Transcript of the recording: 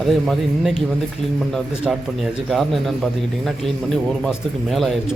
அதே மாதிரி இன்றைக்கி வந்து க்ளீன் பண்ண வந்து ஸ்டார்ட் பண்ணியாச்சு. காரணம் என்னென்னு பார்த்துக்கிட்டிங்கன்னா, க்ளீன் பண்ணி ஒரு மாதத்துக்கு மேலே ஆயிடுச்சு.